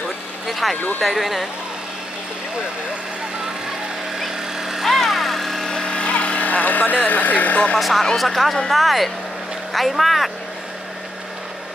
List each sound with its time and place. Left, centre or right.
0.5 s speech: centre
4.2 s vehicle: centre
4.8 s vehicle: centre
5.7 s goat: left
6.4 s speech: left
8.2 s speech: centre